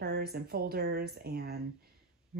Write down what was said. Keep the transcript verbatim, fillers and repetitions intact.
And folders and